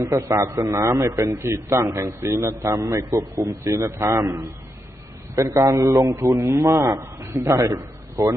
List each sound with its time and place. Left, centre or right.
0.0 s a man's voice: right